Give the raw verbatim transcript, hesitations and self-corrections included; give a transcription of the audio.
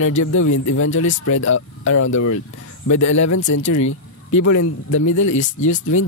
Energy of the wind eventually spread around the world. By the eleventh century, people in the Middle East used wind.